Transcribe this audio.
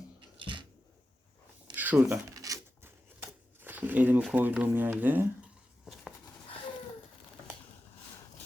Şurada. Şu elimi koyduğum yerde.